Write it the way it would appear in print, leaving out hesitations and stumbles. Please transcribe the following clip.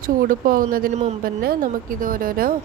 ചൂട് പോകുന്നതിന് മുമ്പ് തന്നെ നമുക്കിത് ഓരോരോ